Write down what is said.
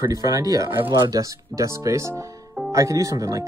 Pretty fun idea. I have a lot of desk space. I could do something like